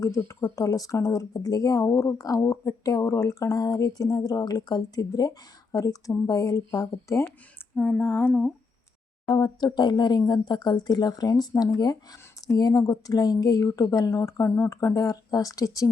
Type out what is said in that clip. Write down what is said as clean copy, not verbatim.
ದುಡ್ಡು ಕೊಟ್ಟು ಹೊಲಿಸ್ಕೊಳೋದ್ರ ಬದಲಿಗೆ ಅವ್ರ ಬಟ್ಟೆ ಅವ್ರು ಹೊಲ್ಕೊಳೋ ರೀತಿನಾದರೂ ಆಗಲಿ ಕಲ್ತಿದ್ದರೆ ಅವ್ರಿಗೆ ತುಂಬ ಎಲ್ಪ್ ಆಗುತ್ತೆ. ನಾನು ಯಾವತ್ತೂ ಟೈಲರಿಂಗ್ ಅಂತ ಕಲಿತಿಲ್ಲ ಫ್ರೆಂಡ್ಸ್. ನನಗೆ ಏನೋ ಗೊತ್ತಿಲ್ಲ, ಹಿಂಗೆ ಯೂಟ್ಯೂಬಲ್ಲಿ ನೋಡ್ಕೊಂಡು ನೋಡಿಕೊಂಡೆ ಅರ್ಧ ಸ್ಟಿಚಿಂಗ್.